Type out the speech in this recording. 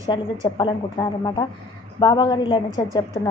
విషయాలు అయితే చెప్పాలనుకుంటున్నారన్నమాట. బాబాగారు ఇలా చెప్తున్నారు.